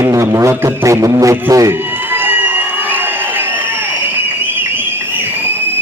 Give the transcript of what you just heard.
என்ற முழக்கத்தை முன்வைத்து.